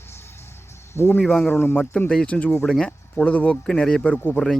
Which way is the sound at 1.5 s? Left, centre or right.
Left.